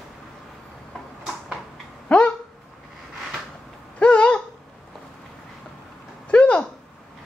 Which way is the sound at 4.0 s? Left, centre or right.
Centre.